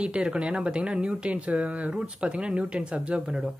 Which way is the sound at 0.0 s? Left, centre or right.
Right.